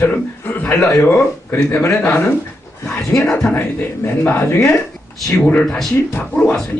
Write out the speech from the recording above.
달라요. 그렇기 때문에 나는 나중에 나타나야 돼. 맨 나중에 지구를 다시 바꾸러 왔으니.